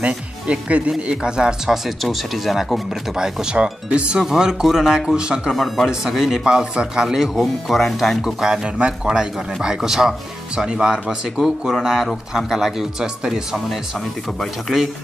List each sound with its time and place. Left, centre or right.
0.0 s speech: right
1.7 s speech: centre
3.2 s speech: right
4.2 s a man's voice: centre
5.5 s speech: centre
5.9 s a man's voice: centre
6.4 s speech: right
7.3 s a man's voice: centre
8.7 s a man's voice: right